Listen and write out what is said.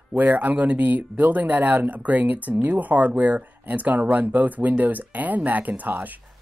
where I'm going to be building that out and upgrading it to new hardware, and it's going to run both Windows and Macintosh.